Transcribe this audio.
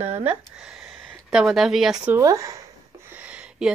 Banana. Então, manda vir a sua. E